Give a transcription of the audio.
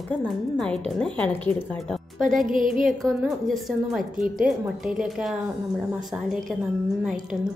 നന്നായിട്ടൊന്ന് ഇളക്കിയെടുക്കാം കേട്ടോ. അപ്പോൾ അത് ആ ഗ്രേവിയൊക്കെ ഒന്ന് ജസ്റ്റ് ഒന്ന് വറ്റിയിട്ട് മുട്ടയിലൊക്കെ നമ്മുടെ മസാലയൊക്കെ നന്നായിട്ടൊന്ന്